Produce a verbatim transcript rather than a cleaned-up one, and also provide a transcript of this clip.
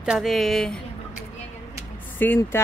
De cinta.